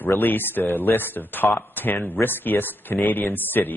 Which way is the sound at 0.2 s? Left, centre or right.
Left.